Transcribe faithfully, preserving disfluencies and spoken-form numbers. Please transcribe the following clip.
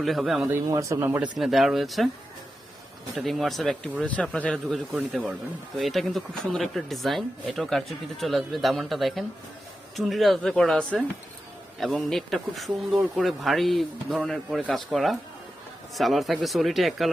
করলে হবে। আমাদের ইমো হোয়াটসঅ্যাপ নাম্বারটা স্ক্রিনে দেওয়া রয়েছে, এটা imo WhatsApp active রয়েছে, আপনারা চাইলে যোগাযোগ করে নিতে পারবেন। তো এটা কিন্তু খুব সুন্দর একটা ডিজাইন, এটাও কারচুপিতে চলে আসবে। দামানটা দেখেন চুনরির হাতে করা আছে এবং নেকটা খুব সুন্দর করে ভারী ধরনের করে কাজ করা। সালোয়ার থাকবে সলিটে এক কালার।